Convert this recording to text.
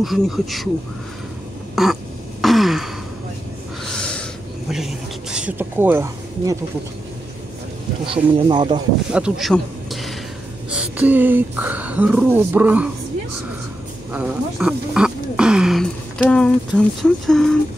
Уже не хочу. Блин, тут все такое. Нету тут то, что мне надо. А тут что? Стейк, ребра. Там, там, там, там.